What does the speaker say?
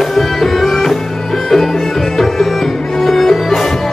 (no speech)